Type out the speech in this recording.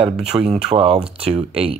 Between 12 to 8.